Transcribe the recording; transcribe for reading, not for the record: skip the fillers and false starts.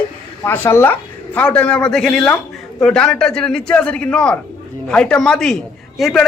মাশাল্লাহ, ফাও টাইমে আমরা দেখে নিলাম। তো ডানেরটা যেটা নিচে আছে এটা কি নর? হাইটা মাদি। এই পেয়ারটা।